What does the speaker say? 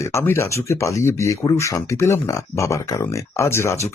আমি রাজুকে পালিয়ে বিয়ে করেও শান্তি পেলাম না বাবার কারণে। আজ রাজু।